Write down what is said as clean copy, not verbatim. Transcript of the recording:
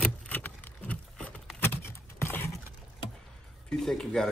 If you think you've got